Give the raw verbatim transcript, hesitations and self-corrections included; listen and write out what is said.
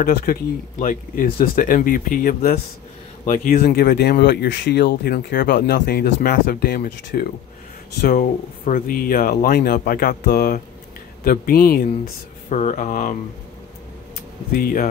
Stardust Cookie, like, is just the M V P of this. Like, he doesn't give a damn about your shield. He don't care about nothing. He does massive damage too. So for the uh, lineup, I got the the beans for um, the uh,